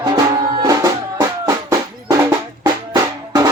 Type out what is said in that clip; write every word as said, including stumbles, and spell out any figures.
(no speech)